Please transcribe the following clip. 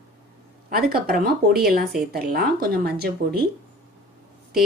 அதுக்கப்புறமா பொடியெல்லாம் சேர்த்துடலாம். கொஞ்சம் மஞ்சள் பொடி,